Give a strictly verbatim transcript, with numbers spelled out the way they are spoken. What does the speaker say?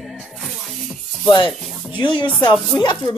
But you yourself, we have to remember.